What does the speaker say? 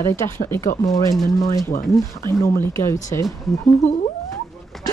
They definitely got more in than my one I normally go to.